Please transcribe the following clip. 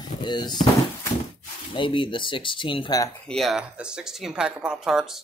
is maybe the 16 pack. Yeah, the 16 pack of Pop-Tarts.